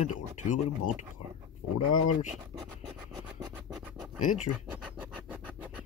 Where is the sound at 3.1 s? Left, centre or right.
Centre.